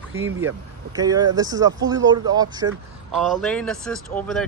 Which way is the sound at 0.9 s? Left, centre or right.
Centre.